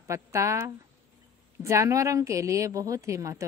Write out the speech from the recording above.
पत्ता जानवरों के लिए बहुत ही महत्व।